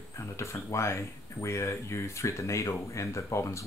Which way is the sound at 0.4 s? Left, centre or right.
Left.